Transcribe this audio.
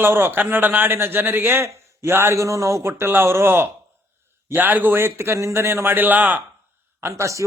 ಅವರು ಕನ್ನಡ ನಾಡಿನ ಜನರಿಗೆ ಯಾರಿಗೂ ನೋವು ಕೊಟ್ಟಿಲ್ಲ ಅವರು, ಯಾರಿಗೂ ವೈಯಕ್ತಿಕ ನಿಂದನೆಯನ್ನು ಮಾಡಿಲ್ಲ ಅಂತ.